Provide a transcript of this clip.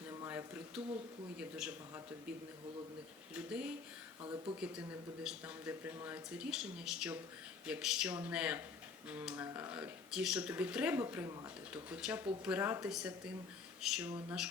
Немає притулку, є дуже багато бідних, голодних людей, але поки ти не будеш там, де приймаються рішення, щоб якщо не ті, що тобі треба приймати, то хоча б опиратися тим, що наш.